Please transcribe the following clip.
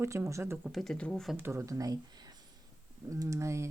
Потім вже докупити другу фонтуру до неї.